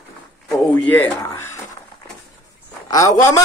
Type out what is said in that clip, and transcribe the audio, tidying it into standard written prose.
Oh yeah. ¡Agua!